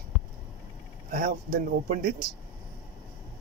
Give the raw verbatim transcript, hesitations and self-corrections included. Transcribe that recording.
I have then opened it.